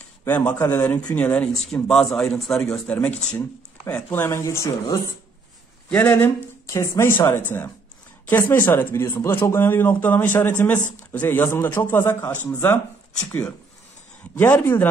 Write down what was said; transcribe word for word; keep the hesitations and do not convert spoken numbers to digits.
Ve makalelerin künyelerine ilişkin bazı ayrıntıları göstermek için. Evet, bunu hemen geçiyoruz. Gelelim kesme işaretine. Kesme işareti biliyorsun. Bu da çok önemli bir noktalama işaretimiz. Özellikle yazımda çok fazla karşımıza çıkıyor. Yer bildiren